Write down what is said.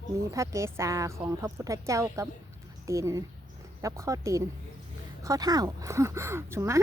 มีพระเกศาของพระพุทธเจ้ากับตี๋น กับข้อตี๋น ข้อเท้า สุมา